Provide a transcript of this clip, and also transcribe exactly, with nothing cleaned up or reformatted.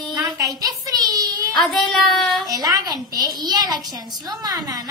నాకైతే ఫ్రీ. అదెలా? ఎలాగంటే ఈ ఎలక్షన్స్ లో మా నాన్న.